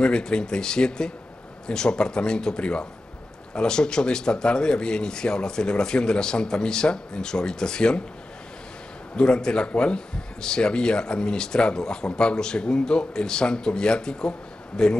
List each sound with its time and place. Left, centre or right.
0.0 s speech: centre
9.1 s speech: centre